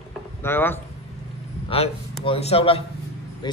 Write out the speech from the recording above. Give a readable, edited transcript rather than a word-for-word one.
Đây bác. Đấy, ngồi sau đây.